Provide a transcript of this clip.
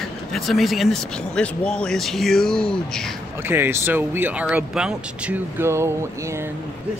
That's amazing. And this wall is huge. Okay, so we are about to go in. This